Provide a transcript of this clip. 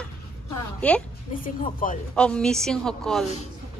ये? मिसिंगসকল। অ, মিচিংসকল।